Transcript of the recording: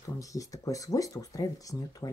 У них есть такое свойство устраивать из нее туалет.